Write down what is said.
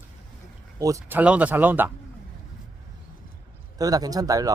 오, 잘 나온다, 잘 나온다. 도윤아, 괜찮다. 일로.